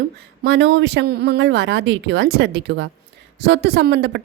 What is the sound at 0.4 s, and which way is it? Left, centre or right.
Speech, right.